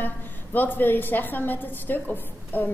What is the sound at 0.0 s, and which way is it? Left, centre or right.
A woman's voice, left.